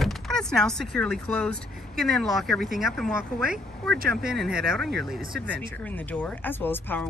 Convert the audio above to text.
And it's now securely closed. You can then lock everything up and walk away, or jump in and head out on your latest adventure. Speaker in the door, as well as power.